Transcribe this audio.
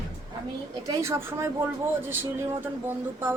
আমি এটাই সবসময় বলবো যে শিউলির মতন বন্ধু পাওয়া।